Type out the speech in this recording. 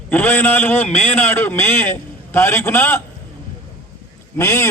24 మే నాడు, మే తారీఖున, మే.